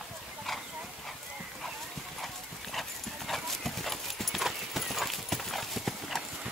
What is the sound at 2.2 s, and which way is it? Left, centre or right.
Clip-clop, centre.